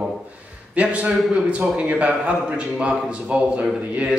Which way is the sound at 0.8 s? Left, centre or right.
Centre.